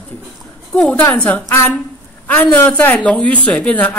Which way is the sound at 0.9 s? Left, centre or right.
Left.